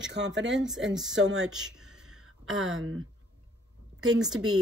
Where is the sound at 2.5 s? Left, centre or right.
Right.